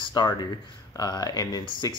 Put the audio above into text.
Starter, and then 6